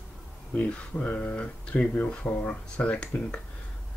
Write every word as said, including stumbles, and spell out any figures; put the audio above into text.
With uh, tree view for selecting.